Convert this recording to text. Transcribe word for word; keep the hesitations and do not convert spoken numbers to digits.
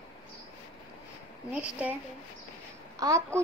Next है, आपको।